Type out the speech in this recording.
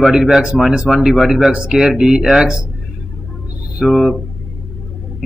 Divided by x minus 1 divided by x square dx. So.